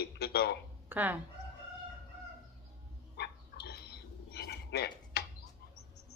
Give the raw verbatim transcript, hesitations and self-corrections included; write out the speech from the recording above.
คือเก่า ค่ะ เนี่ย